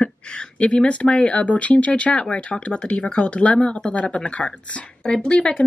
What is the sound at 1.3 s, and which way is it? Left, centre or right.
Speech, left.